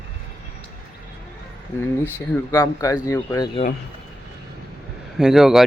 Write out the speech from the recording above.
અને નીચે કામકાજ ને એવું કરે છે. જો ગાડી.